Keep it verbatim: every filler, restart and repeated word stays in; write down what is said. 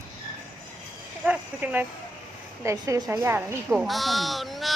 เอ้ยจังเลย ได้ซื้อฉายาแล้วนี่โก